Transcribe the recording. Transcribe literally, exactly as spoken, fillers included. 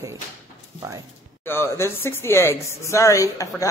Okay, bye. Go. There's sixty eggs. Sorry, I forgot.